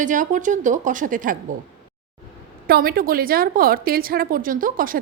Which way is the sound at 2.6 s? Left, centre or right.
Right.